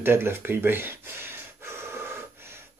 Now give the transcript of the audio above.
Deadlift PB.